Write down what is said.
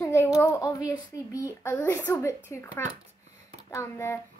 They will obviously be a little bit too cramped down there.